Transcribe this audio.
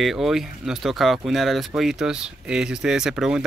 Hoy nos toca vacunar a los pollitos. Si ustedes se preguntan